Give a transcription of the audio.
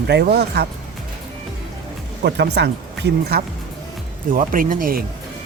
Driver ครับ กดคำสั่งพิมพ์ครับ หรือว่า print นั่นเอง